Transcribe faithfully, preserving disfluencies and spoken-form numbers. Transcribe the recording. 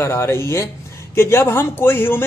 आ रही है कि जब हम कोई ह्यूमन।